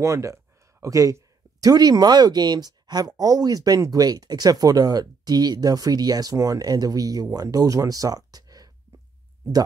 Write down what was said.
Wonder. Okay, 2D Mario games have always been great, except for the 3DS one and the Wii U one. Those ones sucked. The